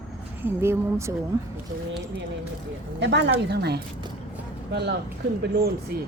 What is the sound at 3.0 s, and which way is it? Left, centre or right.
Speech, right.